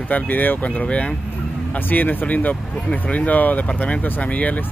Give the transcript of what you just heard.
El video cuando lo vean. Así es nuestro lindo departamento de San Miguel.